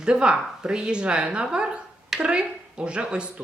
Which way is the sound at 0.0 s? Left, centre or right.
Centre.